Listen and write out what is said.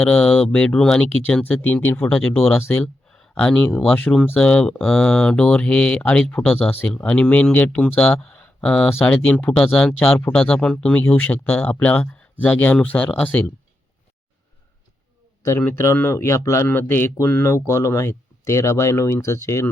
तर बेडरूम आणि किचनचं 3-3 फुटाचे डोर असेल आणि वॉशरूमचं डोर हे 2.5 फुटाचं असेल आणि मेन गेट तुमचा 3.5 फुटाचा आणि 4 फुटाचा पण तुम्ही घेऊ शकता, आपल्या जागेनुसार असेल. तर मित्रांनो, या प्लॅनमध्ये एकूण 9 कॉलम आहेत, 13 बाय 9 इंचाचे.